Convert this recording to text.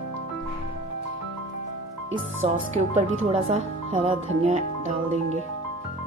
इस सॉस के ऊपर भी थोड़ा सा हरा धनिया डाल देंगे।